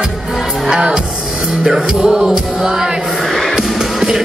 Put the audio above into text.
Else their whole life.